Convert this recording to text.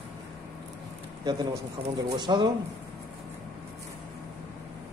Ya tenemos un jamón deshuesado.